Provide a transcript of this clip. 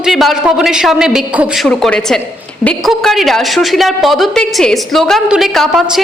বাসভবনের সামনে বিক্ষোভ শুরু করেছেন। বিক্ষোভকারীরা সুশীলার পদত্যাগ চেয়ে স্লোগান তুলে কাঁপাচ্ছেন।